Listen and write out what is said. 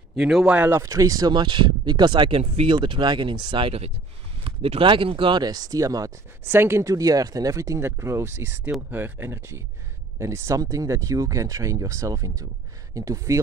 You know why I love trees so much? Because I can feel the dragon inside of it. The dragon goddess, Tiamat, sank into the earth, and everything that grows is still her energy. And it's something that you can train yourself into. Into feel.